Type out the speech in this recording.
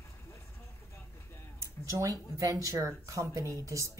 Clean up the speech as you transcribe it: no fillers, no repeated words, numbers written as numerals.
Joint venture company dispute.